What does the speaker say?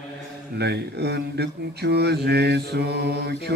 Lạy ơn Đức Chúa Giêsu.